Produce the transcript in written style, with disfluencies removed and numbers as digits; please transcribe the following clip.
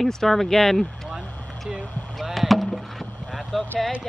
Storm again. 1, 2, leg. That's okay.